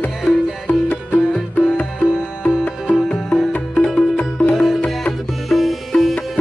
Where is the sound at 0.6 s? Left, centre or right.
Left.